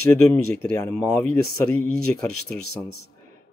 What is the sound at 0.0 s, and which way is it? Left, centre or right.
Speech, centre.